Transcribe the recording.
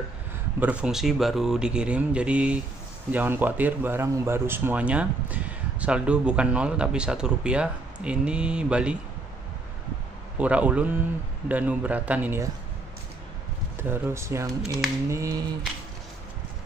Berfungsi baru dikirim, jadi jangan khawatir, barang baru semuanya. Saldo bukan 0 tapi 1 rupiah. Ini Bali, Pura Ulun Danu Beratan ini ya. Terus yang ini.